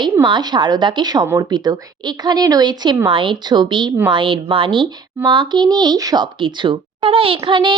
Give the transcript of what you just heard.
মা সারদাকে সমর্পিত। এখানে রয়েছে মায়ের ছবি, মায়ের বাণী, মাকে নিয়েই সব কিছু। তারা এখানে।